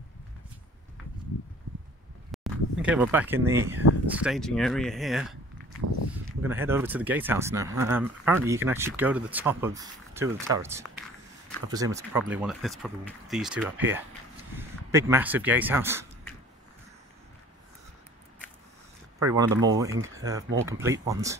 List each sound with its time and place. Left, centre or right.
2.3 s speech: centre
19.2 s speech: centre
19.9 s speech: right
20.5 s speech: centre